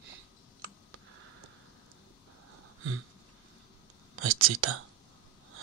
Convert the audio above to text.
うん。落ち着いた。